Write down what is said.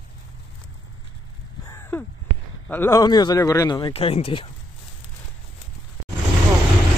Al lado mío salió corriendo, me caí un tiro.